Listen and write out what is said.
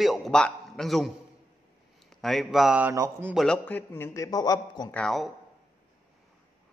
Liệu của bạn đang dùng. Đấy, và nó cũng block hết những cái pop up quảng cáo.